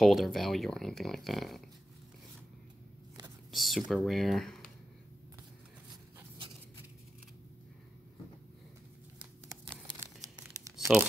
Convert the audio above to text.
Hold their value or anything like that. Super rare. So